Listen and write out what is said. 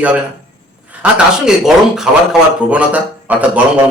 হবে না। আর তার সঙ্গে গরম খাবার খাওয়ার প্রবণতা, অর্থাৎ গরম গরম।